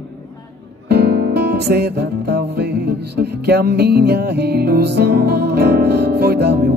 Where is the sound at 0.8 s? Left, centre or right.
Right.